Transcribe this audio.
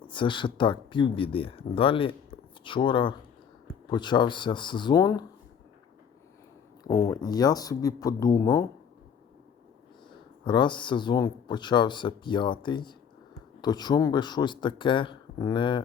Це ще так, півбіди. Далі вчора почався сезон. О, я собі подумав, раз сезон почався п'ятий, то чом би щось таке не